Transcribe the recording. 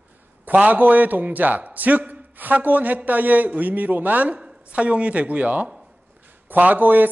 과거의 동작, 즉 하곤 했다의 의미로만 사용이 되고요. 과거의